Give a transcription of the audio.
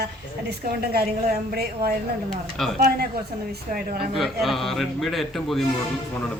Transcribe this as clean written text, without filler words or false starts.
ഡിസ്കൗണ്ടും കാര്യങ്ങളും എമ്പടി വരുന്നുണ്ടെന്ന് പറഞ്ഞു. അപ്പോൾ അതിനെക്കുറിച്ചൊന്ന് വിശദമായിട്ട് പറയാൻ. റെഡ്മിയുടെ ഏറ്റവും പുതിയ മോഡൽ ഫോണാണ്.